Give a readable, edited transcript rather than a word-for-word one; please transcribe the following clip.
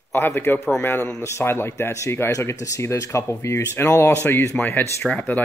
I'll have the GoPro mounted on the side like that so you guys will get to see those couple views. And I'll also use my head strap that I